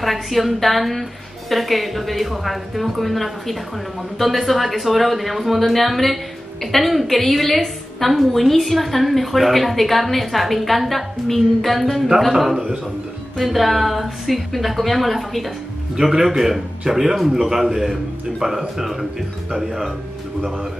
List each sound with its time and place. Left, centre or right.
0.0 s a woman's voice: centre
18.4 s speech: centre
18.8 s a man's voice: centre